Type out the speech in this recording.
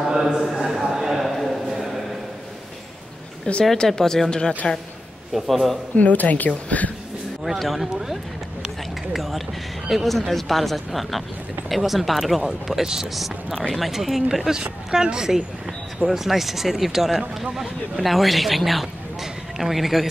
Is there a dead body under that tarp? Gonna find out. No, thank you. We're done. Thank God. It wasn't as bad as I thought. No, it wasn't bad at all, but it's just not really my thing. But it was grand to see. I suppose it's nice to see that you've done it. But now we're leaving now. And we're going to go get